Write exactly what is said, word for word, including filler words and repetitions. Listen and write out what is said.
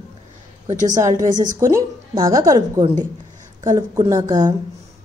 కొంచెం సాల్ట్ వేసేసుకొని బాగా కలుపుకోండి. కలుపుకున్నాక.